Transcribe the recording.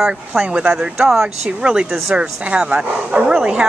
playing with other dogs. She really deserves to have a really happy